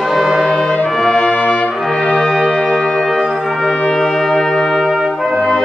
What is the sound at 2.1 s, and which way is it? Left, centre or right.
Brass instrument, centre.